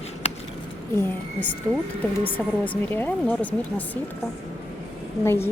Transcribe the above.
І ось тут дивлюся в розмірі М, но розмірна сітка не є.